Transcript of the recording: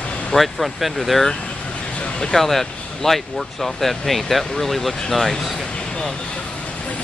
Right front fender there. Look how that light works off that paint. That really looks nice.